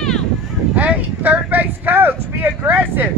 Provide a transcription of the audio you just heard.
Hey, third base coach, be aggressive.